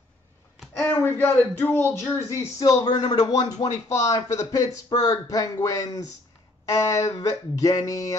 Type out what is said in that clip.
And we've got a dual jersey silver, number to 125 for the Pittsburgh Penguins, Evgeny